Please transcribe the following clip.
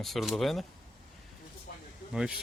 Свердловини. Ну і все.